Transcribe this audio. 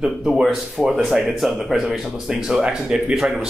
the worse for the site itself, the preservation of those things. So actually, we're trying to